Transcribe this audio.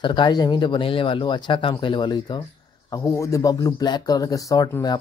सरकारी जमीन पे बनइले बा लोग, अच्छा काम कइले बा लोग इ त। आ होदे बबलू ब्लैक कलर के शर्ट में।